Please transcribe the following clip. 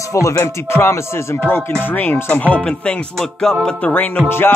Full of empty promises and broken dreams. I'm hoping things look up, but there ain't no job.